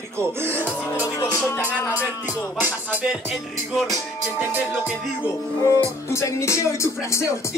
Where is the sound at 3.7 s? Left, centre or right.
Centre.